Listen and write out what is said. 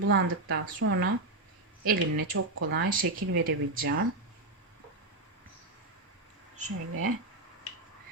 Bulandıktan sonra elimle çok kolay şekil verebileceğim. Şöyle.